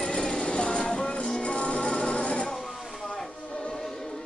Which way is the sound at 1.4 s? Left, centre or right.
Left.